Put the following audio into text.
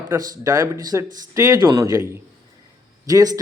আপনার ডায়াবেটিসের স্টেজ অনুযায়ী যে।